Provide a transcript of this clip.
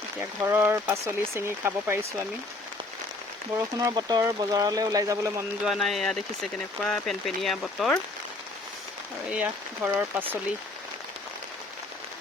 এতিয়া ঘৰৰ পাচলি ছিঙি খাব পাৰিছোঁ আমি। বৰষুণৰ বতৰ, বজাৰলৈ ওলাই যাবলৈ মন যোৱা নাই। এয়া দেখিছে কেনেকুৱা পেনপেনীয়া বতৰ। আৰু এয়া ঘৰৰ পাচলি।